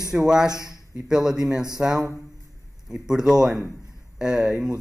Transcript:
Eu acho, e pela dimensão, e perdoem-me a